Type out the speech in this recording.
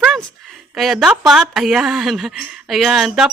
Friends. Kaya dapat, ayan, ayan, dapat.